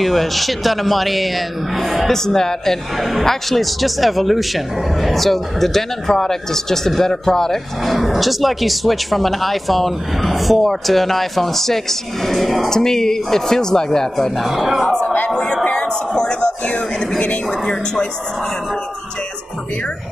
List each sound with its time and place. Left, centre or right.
0.0 s speech: centre
3.0 s speech: centre
12.6 s speech: centre
14.1 s speech: centre
15.3 s a sound: centre
17.5 s speech: centre